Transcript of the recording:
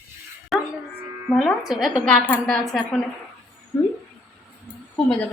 ভালো আছো? এত গা ঠান্ডা আছে এখন। কমে যাবে।